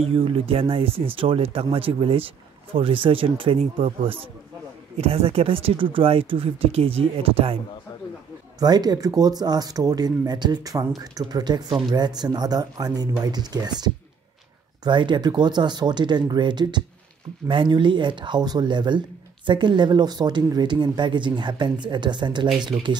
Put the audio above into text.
Ludhiana is installed at Takmachik village for research and training purpose. It has a capacity to dry 250 kg at a time. Dried apricots are stored in metal trunk to protect from rats and other uninvited guests. Dried apricots are sorted and graded manually at household level. Second level of sorting, grading and packaging happens at a centralized location.